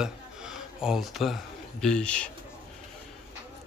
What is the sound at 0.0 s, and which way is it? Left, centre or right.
Speech, centre.